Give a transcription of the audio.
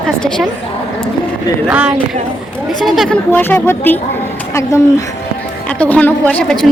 Station. আর পেছনে তো এখন কুয়াশায় ভর্তি, একদম এত ঘন কুয়াশা পেছন।